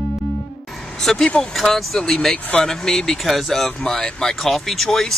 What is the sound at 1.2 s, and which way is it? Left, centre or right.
Speech, left.